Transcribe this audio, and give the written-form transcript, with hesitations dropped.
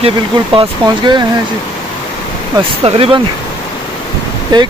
के बिल्कुल पास पहुंच गए हैं जी। बस तकरीबन एक।